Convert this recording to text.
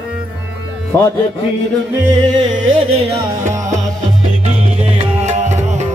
ख्वाजे पीर मेरे।